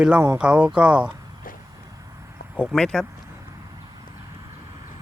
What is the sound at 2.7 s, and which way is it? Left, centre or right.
Speech, centre.